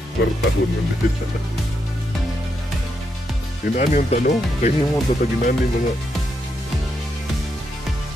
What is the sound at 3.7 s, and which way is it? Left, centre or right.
Speech, left.